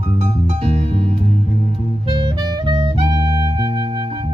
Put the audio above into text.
(no speech)